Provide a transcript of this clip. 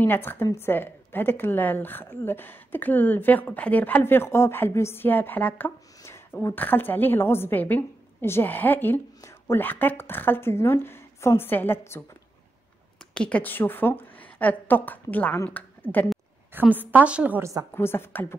اللوينات خدمت بهذاك داك ال vert بحال داير بحال vert eau، بحال bleu ciel، بحال هكا، ودخلت عليه ال rose bébé جا هائل. والحقيق دخلت اللون foncé على الثوب. كي كتشوفوا الطوق د العنق درنا 15 غرزه كوزة في قلب.